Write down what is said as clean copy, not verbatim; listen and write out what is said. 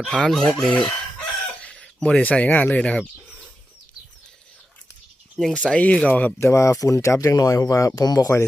พานหกนี่ บ่ได้ใส่งานเลยนะครับ ยังใสคือเก่าครับ แต่ว่าฝุ่นจับจังหน่อยเพราะว่าผมบ่ค่อยได้